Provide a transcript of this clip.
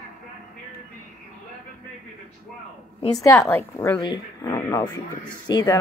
He's got like really, I don't know if you can see that.